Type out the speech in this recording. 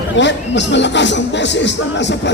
Oh, mas malakas ang boses na nasa.